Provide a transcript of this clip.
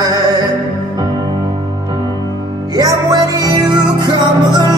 And when you come